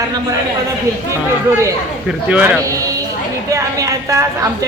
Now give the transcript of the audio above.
4 number आणि माझा फिरती दोरी आहे. फिरतीवर आहे. आणि इथे आम्ही आता आमच्या.